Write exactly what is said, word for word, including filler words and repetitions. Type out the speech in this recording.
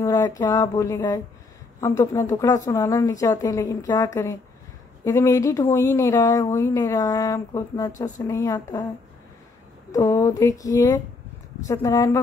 हो रहा है, क्या बोलेगा। हम तो अपना दुखड़ा सुनाना नहीं चाहते, लेकिन क्या करें, एकदम एडिट हो ही नहीं रहा है, हो ही नहीं रहा है, हमको उतना अच्छा से नहीं आता है। तो देखिए सत्यनारायण।